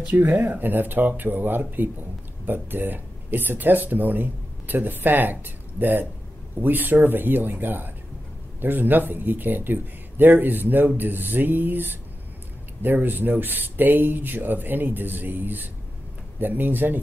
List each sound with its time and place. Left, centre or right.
0.1 s speech: right